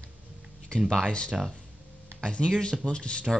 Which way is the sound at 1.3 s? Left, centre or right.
Centre.